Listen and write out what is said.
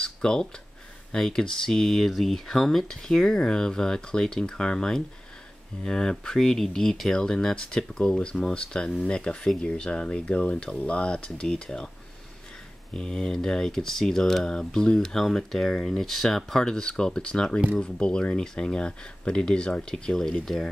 Sculpt. You can see the helmet here of Clayton Carmine. Pretty detailed, and that's typical with most NECA figures. They go into lots of detail. And you can see the blue helmet there, and it's part of the sculpt. It's not removable or anything, but it is articulated there.